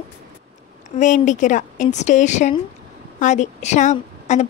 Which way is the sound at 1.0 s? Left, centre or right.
Left.